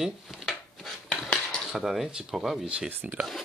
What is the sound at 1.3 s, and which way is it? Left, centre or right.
Cutlery, left.